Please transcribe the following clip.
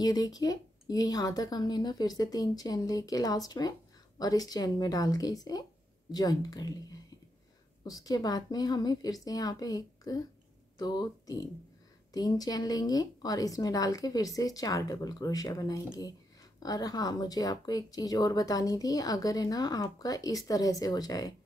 ये देखिए, ये यहाँ तक हमने ना फिर से 3 चेन लेके लास्ट में और इस चेन में डाल के इसे जॉइन कर लिया है। उसके बाद में हमें फिर से यहाँ पे 1 2 3 3 चेन लेंगे और इसमें डाल के फिर से 4 डबल क्रोशिया बनाएंगे। और हाँ, मुझे आपको एक चीज़ और बतानी थी, अगर है ना आपका इस तरह से हो जाए।